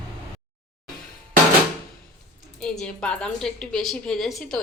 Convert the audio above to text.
এই যে বাদামটা একটু বেশি ভেজেছি তো।